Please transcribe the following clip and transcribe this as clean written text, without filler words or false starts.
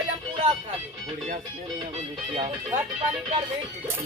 पूरा खा ले। बुढ़िया से नहीं एगो लिखिया। कुछ खर्च पानी करबे की?